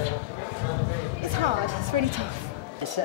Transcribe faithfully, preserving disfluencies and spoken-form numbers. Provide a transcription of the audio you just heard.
It's hard, it's really tough.